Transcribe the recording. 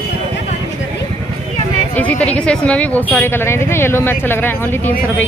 इसी तरीके से इसमें भी बहुत सारे कलर हैं। देखिए येलो में अच्छा लग रहा है, ओनली 300 रुपये।